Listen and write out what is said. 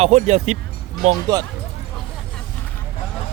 เอาคนเดียว10มองตัว